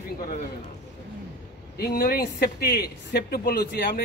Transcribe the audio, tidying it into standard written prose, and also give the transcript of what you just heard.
করা যাবে না। Ignoring safety policy, আমরা।